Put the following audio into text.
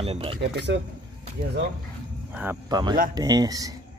Meu brother. Já pensou? De anzol? Rapaz, mas pense.